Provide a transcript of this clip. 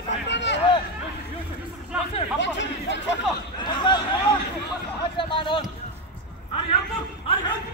That man on.